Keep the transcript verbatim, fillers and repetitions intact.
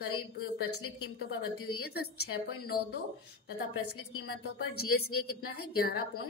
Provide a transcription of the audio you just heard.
करीब प्रचलित कीमतों पर वृद्धि हुई है तो छह पॉइंट नौ दो तथा प्रचलित कीमतों पर जीएसवीए कितना है ग्यारह पॉइंट।